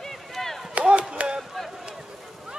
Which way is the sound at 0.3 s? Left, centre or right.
Centre.